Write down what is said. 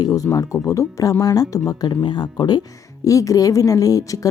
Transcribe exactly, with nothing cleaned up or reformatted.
Use ಮಾಡ್ಕೋಬೋದು. ಪ್ರಮಾಣ ತುಂಬ ಕಡಿಮೆ ಹಾಕ್ಕೊಡಿ. ಈ ಗ್ರೇವಿನಲ್ಲಿ ಚಿಕನ್.